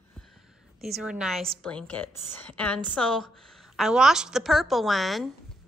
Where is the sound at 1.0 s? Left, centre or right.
Centre.